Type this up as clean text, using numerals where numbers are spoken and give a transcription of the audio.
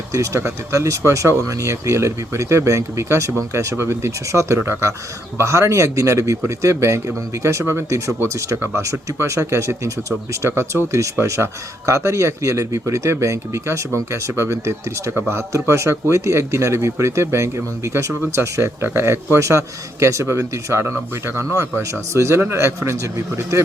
30 টাকা 43 পয়সা। ওমানি এক রিয়ালের বিপরীতে ব্যাংক, বিকাশ এবং ক্যাশে পাবেন 317 টাকা। বাহরাইনি এক দিনারের বিপরীতে ব্যাংক এবং বিকাশে পাবেন 325 টাকা 62 পয়সা, ক্যাশে 324 টাকা 34 পয়সা। কাতারি এক রিয়ালের বিপরীতে ব্যাংক, বিকাশ এবং ক্যাশে পাবেন 33 টাকা 72 পয়সা। কুয়েতি এক দিনারের বিপরীতে ব্যাংক এবং বিকাশে পাবেন 401 টাকা 1 পয়সা, ক্যাশে পাবেন 398 টাকা 9 পয়সা। সুইজারল্যান্ডের এক ফ্রেঞ্চের বিপরীতে